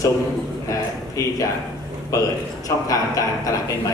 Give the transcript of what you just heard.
ซุ้มนะที่จะเปิดช่องทางการตลาดใหม่